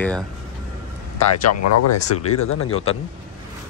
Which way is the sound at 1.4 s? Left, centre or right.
Left.